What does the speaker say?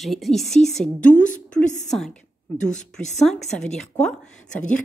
Ici, c'est 12 plus 5. 12 plus 5, ça veut dire quoi? Ça veut dire